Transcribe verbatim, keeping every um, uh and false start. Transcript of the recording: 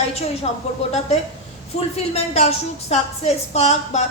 চাইছো এই সম্পর্কটাতে ফুলফিলমেন্ট আসুক, সাকসেস পাক বা।